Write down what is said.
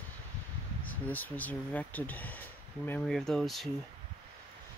So this was erected in memory of those who